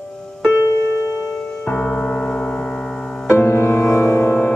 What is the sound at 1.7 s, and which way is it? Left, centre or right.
Music, centre.